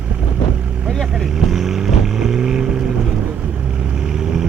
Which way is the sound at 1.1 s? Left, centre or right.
Centre.